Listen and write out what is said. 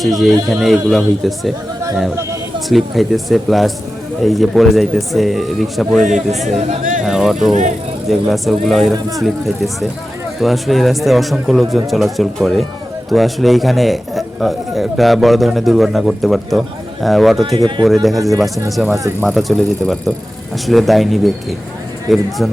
যে এইখানে এগুলা হইতেছে, স্লিপ খাইতেছে, প্লাস এই যে পড়ে যাইতেছে, রিক্সা পড়ে যাইতেছে, অটো যেগুলো আছে ওগুলো এরকম স্লিপ খাইতেছে। তো আসলে এই রাস্তায় অসংখ্য লোকজন চলাচল করে। তো আসলে এইখানে একটা বড় ধরনের দুর্ঘটনা করতে পারতো, অটো থেকে পড়ে দেখা যায় যে বাসের নিচে মাথা চলে যেতে পারতো। আসলে দায় নিবে কে এর জন্য?